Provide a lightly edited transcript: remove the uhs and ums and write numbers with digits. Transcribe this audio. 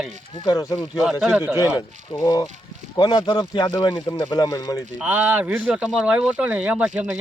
ફુકારો શરૂ થયો એટલે સીધું જોઈને જ. તો કોના તરફથી આ દવાની તમને ભલામણ મળી હતી? આ વિડીયો તમારો આવ્યો હતો ને, એમાંથી અમે.